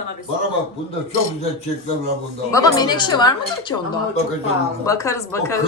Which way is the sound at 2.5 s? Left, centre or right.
Centre.